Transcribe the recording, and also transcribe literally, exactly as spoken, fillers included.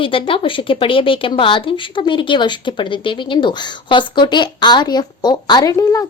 ಇದನ್ನ ವಶಕ್ಕೆ ಪಡೆಯಬೇಕೆಂಬ ಆದೇಶದ ಮೇರೆಗೆ ವಶಕ್ಕೆ ಪಡೆದಿದ್ದೇವೆ ಎಂದು ಹೊಸಕೋಟೆ ಆರ್ಎಫ್ಒ ಅರಣ್ಯ.